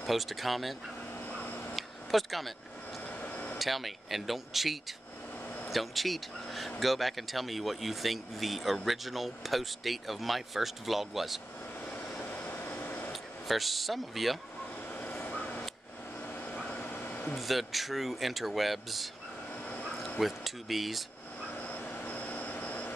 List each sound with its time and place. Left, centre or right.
0.0 s speech: centre
1.4 s a sound: left
1.8 s a sound: centre
3.2 s vehicle: left
3.5 s speech: centre
12.3 s vehicle: left
13.1 s speech: centre
15.0 s vehicle: left
17.4 s speech: centre
19.7 s dog: left
20.2 s speech: centre
21.6 s vehicle: left